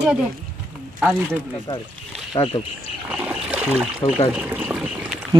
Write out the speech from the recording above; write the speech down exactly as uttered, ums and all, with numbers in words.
આ રીતે. હા તો હમ.